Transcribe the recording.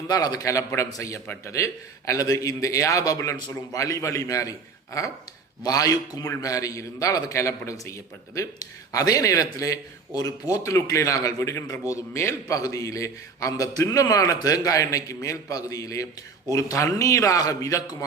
இருந்தால் அது கலப்படம் செய்யப்பட்டது. அல்லது இந்த ஏர் பபுள்னு சொல்லும் வழி வழி மாதிரி வாயு குமிழ் மாதிரி இருந்தால் அது கலப்படம் செய்யப்பட்டது. அதே நேரத்திலே ஒரு போத்தலுக்குள்ளே நாங்கள் விடுகின்ற போது மேல் பகுதியிலே அந்த திண்ணமான தேங்காய் எண்ணெய்க்கு மேல் பகுதியிலே ஒரு தண்ணீராக மிதக்கும்.